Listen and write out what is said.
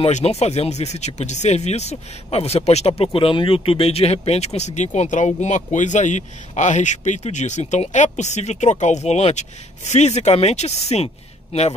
Nós não fazemos esse tipo de serviço, mas você pode estar procurando no YouTube aí, de repente conseguir encontrar alguma coisa aí a respeito disso. Então é possível trocar o volante fisicamente, sim, né?